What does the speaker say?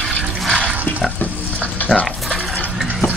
Ah.